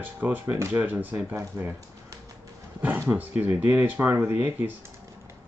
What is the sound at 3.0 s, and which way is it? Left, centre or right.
Speech, right.